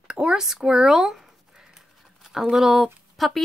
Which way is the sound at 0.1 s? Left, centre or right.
Centre.